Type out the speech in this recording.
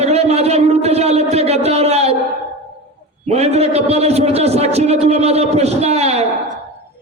सगळे माझ्या विरुद्ध जे आले ते गद्दार आहेत. महेंद्र कपालेश्वरच्या साक्षीने तुला माझा प्रश्न आहे.